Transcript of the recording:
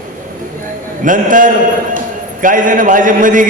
नंतर काही जण भाजपमध्ये.